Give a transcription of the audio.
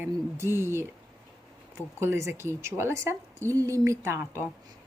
Дії, коли закінчувалася, illimitato.